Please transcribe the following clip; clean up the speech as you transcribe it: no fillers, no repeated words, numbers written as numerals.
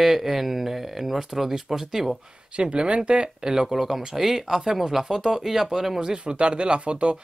En nuestro dispositivo. Simplemente lo colocamos ahí, hacemos la foto y ya podremos disfrutar de la foto.